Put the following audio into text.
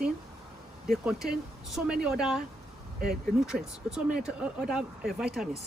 They contain so many other nutrients, so many other vitamins.